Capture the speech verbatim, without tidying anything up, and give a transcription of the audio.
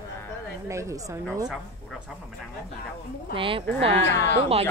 Ở đây thì xôi nước. Rau sống, ủa rau sống là mình ăn món gì đâu? Nè, bún bò, bún bò.